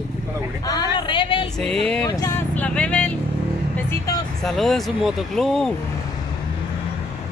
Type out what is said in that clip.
Ah, la Rebel. Sí. La Rebel. Besitos. Saluden su motoclub.